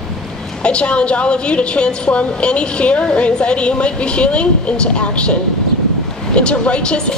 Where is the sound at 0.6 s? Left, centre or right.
Left.